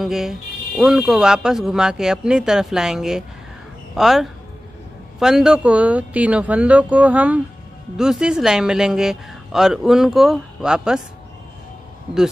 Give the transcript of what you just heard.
ऊन को वापस घुमा के अपनी तरफ लाएंगे और फंदों को, तीनों फंदों को हम दूसरी सिलाई में लेंगे और ऊन को वापस दूसरी।